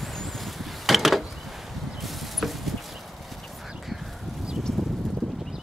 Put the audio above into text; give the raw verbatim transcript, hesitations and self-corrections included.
Fuck.